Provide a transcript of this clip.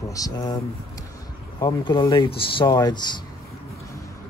Across. I'm going to leave the sides.